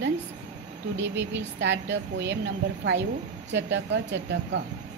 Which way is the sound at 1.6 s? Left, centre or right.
Right.